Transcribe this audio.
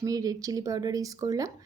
Red chilli powder use করলাম।